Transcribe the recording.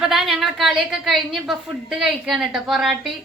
അപ്പൊ അതാ ഞങ്ങൾ കളിയൊക്കെ കഴിഞ്ഞ് ഇപ്പൊ ഫുഡ് കഴിക്കാണ് കേട്ടോ. പൊറാട്ടി.